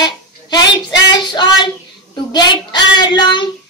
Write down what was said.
Helps us all to get along.